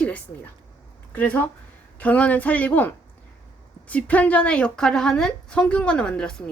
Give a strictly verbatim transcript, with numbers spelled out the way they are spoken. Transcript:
했습니다. 그래서 경연을 살리고 집현전의 역할을 하는 성균관을 만들었습니다.